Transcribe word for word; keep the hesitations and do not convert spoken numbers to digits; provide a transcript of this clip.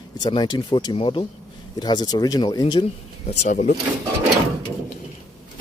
It's a nineteen forty model. It has its original engine. Let's have a look.